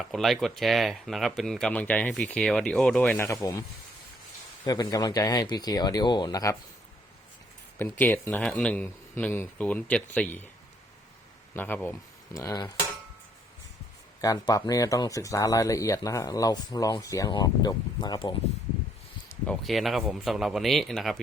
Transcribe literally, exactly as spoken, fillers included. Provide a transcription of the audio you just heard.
กดไลค์กดแชร์นะครับ เป็นกำลังใจให้ พี เค Audio ด้วยนะครับผม เพื่อเป็นกำลังใจให้ พี เค Audio นะครับ เป็นเกตนะฮะหนึ่งหนึ่งศูนย์เจ็ดสี่ นะครับผมอ่า การปรับนี่ต้องศึกษารายละเอียดนะฮะเราลองเสียงออกจบนะครับผม โอเคนะครับผมสำหรับวันนี้นะครับ